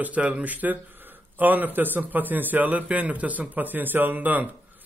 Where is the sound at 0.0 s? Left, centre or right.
Right.